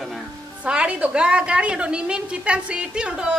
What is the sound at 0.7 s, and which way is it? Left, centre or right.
A woman's voice, centre.